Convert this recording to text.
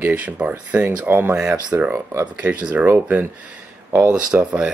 Navigation bar things, all my apps that are applications that are open, all the stuff I